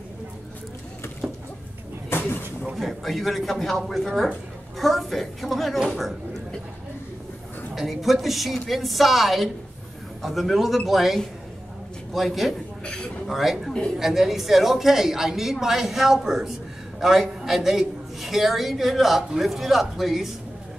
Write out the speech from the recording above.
Okay, are you going to come help with her? Perfect, come on over. And he put the sheep inside of the middle of the blanket, all right? And then he said, okay, I need my helpers, all right? And they carried it up, lift it up, please.